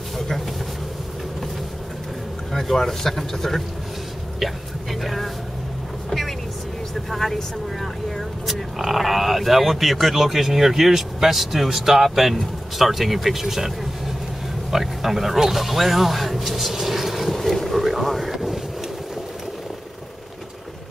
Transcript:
Okay. Can I go out of second to third? Yeah. And Haley needs to use the potty somewhere out here. That would be a good location here. Here's best to stop and start taking pictures and like I'm gonna roll down the window and just take where we are.